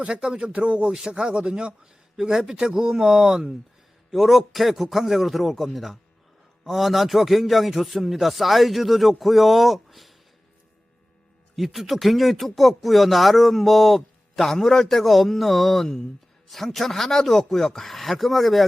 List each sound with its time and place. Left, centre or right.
0.0 s a man's voice: centre
11.5 s speech: centre